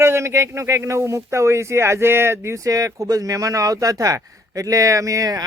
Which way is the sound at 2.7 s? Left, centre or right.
Right.